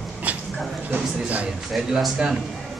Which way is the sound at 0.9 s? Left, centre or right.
Right.